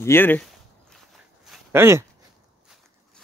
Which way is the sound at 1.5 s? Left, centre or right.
Centre.